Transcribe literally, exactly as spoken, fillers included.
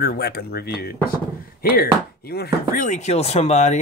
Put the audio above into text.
Weapon reviews. Here, you want to really kill somebody?